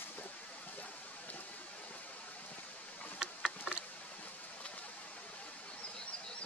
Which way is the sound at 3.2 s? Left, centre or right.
Centre.